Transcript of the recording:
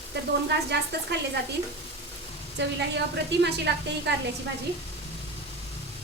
तर दोन घास जास्तच खाल्ले जातील. चवीला ही अप्रतिम अशी लागते ही कारल्याची भाजी.